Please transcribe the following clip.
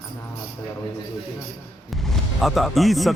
आता दरवाजा होती ना. आता ई.